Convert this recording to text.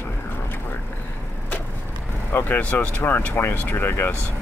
Real quick. Okay, so it's 220th Street, I guess.